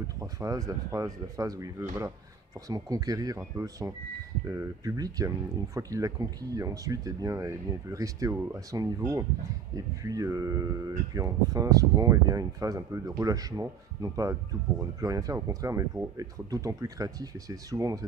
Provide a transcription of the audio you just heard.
Trois phases, la phase où il veut, voilà, forcément conquérir un peu son public. Une fois qu'il l'a conquis, ensuite, eh bien, il veut rester à son niveau. Et puis enfin, souvent, eh bien, une phase un peu de relâchement, non pas du tout pour ne plus rien faire, au contraire, mais pour être d'autant plus créatif. Et c'est souvent dans cette